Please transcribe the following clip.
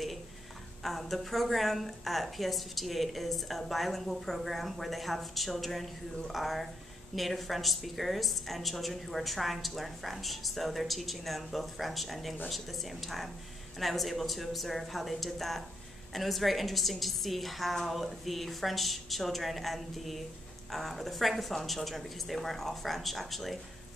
The program at PS58 is a bilingual program where they have children who are native French speakers and children who are trying to learn French. So they're teaching them both French and English at the same time. And I was able to observe how they did that. And it was very interesting to see how the French children and the Francophone children, because they weren't all French actually,